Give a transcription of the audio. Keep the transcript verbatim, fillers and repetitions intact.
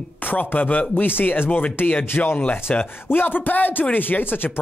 Proper, but we see it as more of a Dear John letter. We are prepared to initiate such a